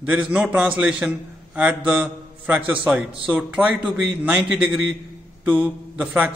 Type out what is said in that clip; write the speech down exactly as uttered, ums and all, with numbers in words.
There is no translation at the fracture site. So try to be ninety degree to the fracture.